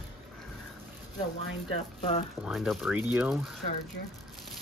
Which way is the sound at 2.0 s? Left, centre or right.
Centre.